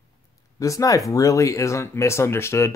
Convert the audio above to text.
This knife really isn't misunderstood.